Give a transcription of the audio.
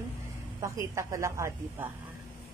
Pakita ko lang, ah, diba?